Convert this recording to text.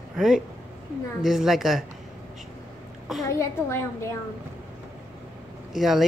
Right? No. This is like a... No, you have to lay them down. You got to lay